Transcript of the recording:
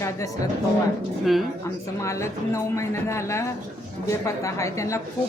दशरथ पवार. आमचं मालक 9 महिना झाला बेपत्ता आहे. त्यांना खूप.